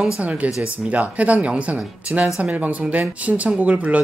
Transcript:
영상을 게재했습니다. 해당 영상은 지난 3일 방송된 신청곡을 불러.